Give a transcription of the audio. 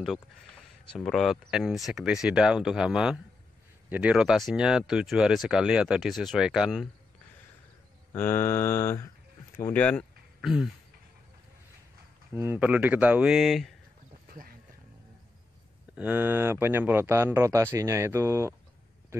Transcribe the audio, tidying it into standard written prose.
Untuk semprot insektisida untuk hama. Jadi rotasinya 7 hari sekali atau disesuaikan. Kemudian perlu diketahui penyemprotan rotasinya itu.